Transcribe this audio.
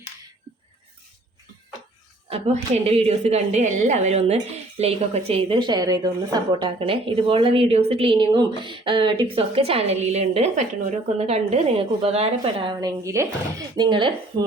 അപ്പോൾ എന്റെ വീഡിയോസ് കണ്ട് എല്ലാവരും ഒന്ന് ലൈക്കൊക്കെ ചെയ്ത് ഷെയർ ചെയ്തൊന്ന് സപ്പോർട്ടാക്കണേ. ഇതുപോലുള്ള വീഡിയോസ് ക്ലീനിങ്ങും ടിപ്സൊക്കെ ചാനലിലുണ്ട്. പറ്റണവരൊക്കെ ഒന്ന് കണ്ട് നിങ്ങൾക്ക് ഉപകാരപ്പെടാവണമെങ്കിൽ നിങ്ങൾ.